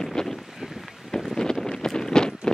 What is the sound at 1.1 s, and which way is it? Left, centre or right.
Wind, centre.